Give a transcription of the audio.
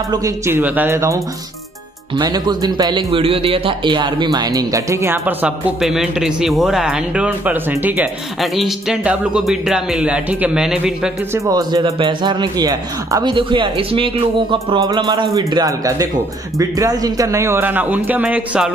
आप लोग एक चीज बता देता हूँ, मैंने कुछ दिन पहले एक वीडियो दिया था ARB mining का, ठीक है। यहाँ पर सबको पेमेंट रिसीव हो रहा है 100%, ठीक है, एंड इंस्टेंट आप लोग को विड्रा मिल रहा है, ठीक है। मैंने भी इनफैक्ट इससे बहुत ज्यादा पैसा अर्न किया है। अभी देखो यार, इसमें एक लोगों का प्रॉब्लम आ रहा है विड्राल का। देखो विड्राल जिनका नहीं हो रहा ना, उनका मैं एक